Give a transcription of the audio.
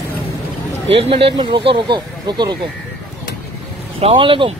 एक मिनट, एक मिनट, रुको रुको रुको रुको। अस्सलाम वालेकुम।